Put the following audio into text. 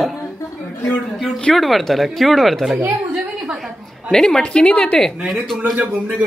Cute cute बर्तन है, cute बर्तन है। ये मुझे भी नहीं पता था। नहीं नहीं, मटकी नहीं देते। नहीं नहीं, तुम लोग जब घूमने गए।